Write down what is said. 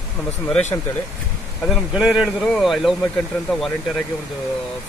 ನಮ್ಮ ಹೆಸರು ನರೇಶ್ ಅಂತೇಳಿ. ಅದೇ ನಮ್ಮ ಗೆಳೆಯರು ಹೇಳಿದ್ರು, I love my country ಅಂತ ವಾಲಂಟಿಯರ್ ಆಗಿ ಒಂದು.